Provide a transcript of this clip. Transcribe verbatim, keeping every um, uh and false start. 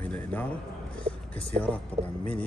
هنا إنارة كسيارات طبعا ميني.